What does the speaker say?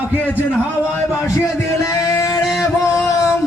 খেয়েছেন, হাওয়ায় ভাসিয়ে দিলেন এবং।